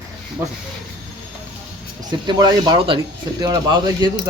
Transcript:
বসো। সেপ্টেম্বর আজকে 12 তারিখ, সেপ্টেম্বর 12 তারিখ যেহেতু।